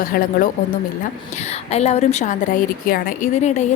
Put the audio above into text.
ബഹളങ്ങളോ ഒന്നുമില്ല. എല്ലാവരും ശാന്തരായിരിക്കുകയാണ്. ഇതിനിടയിൽ